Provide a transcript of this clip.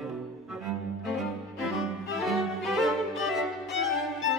(no speech)